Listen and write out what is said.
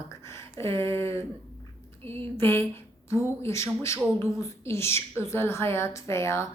Ve bu yaşamış olduğumuz iş, özel hayat veya